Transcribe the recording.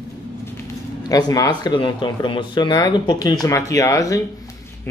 As máscaras não estão promocionadas, um pouquinho de maquiagem.